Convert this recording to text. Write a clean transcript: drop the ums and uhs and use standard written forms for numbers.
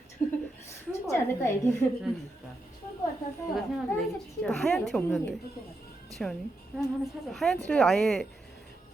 춥지 않을까 애기는? 그러니까. 추울 것 같아서 내가 생각해도 애기 춥지 하얀색 티 나 하얀 티 없는데. 예쁠 것 같아. 채연이. 하나 사자. 하얀 티를 아예.